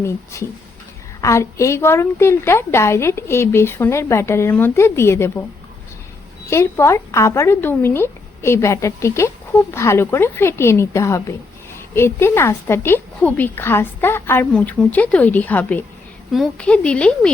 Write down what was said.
নিচ্ছি। আর এই গরম তেলটা ডাইরেক্ট এই বেসনের ব্যাটারের মধ্যে দিয়ে দেব। এরপর আবারও 2 মিনিট এই ব্যাটারটিকে খুব ভালো করে ফেটিয়ে নিতে হবে। এতে নাস্তাটি খুবই খাস্তা আর মুচমুচে তৈরি হবে, মুখে দিলেই।